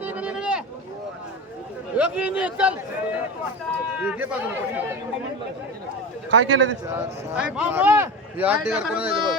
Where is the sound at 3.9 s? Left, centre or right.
Centre.